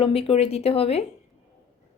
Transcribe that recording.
লম্বি করে দিতে হবে।